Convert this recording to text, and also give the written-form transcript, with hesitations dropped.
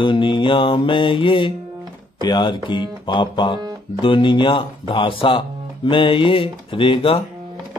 दुनिया में ये प्यार की पापा दुनिया धासा मैं ये रेगा।